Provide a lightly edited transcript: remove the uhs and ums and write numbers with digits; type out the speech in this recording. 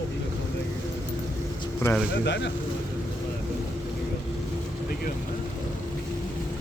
Hvor er det? Der, ja. Det grønne.